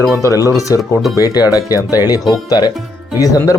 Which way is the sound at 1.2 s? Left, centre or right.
Left.